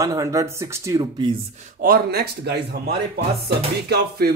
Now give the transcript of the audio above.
160 rupees. और next guys हमारे पास सभी का।